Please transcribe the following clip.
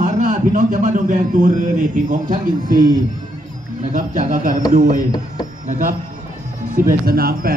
หาราชพี่น้องจากบ้านดงแดงตัวเรือนี่เป็นของช่างอินทรี นะครับจากอากาศอำนวย นะครับ11 สนาม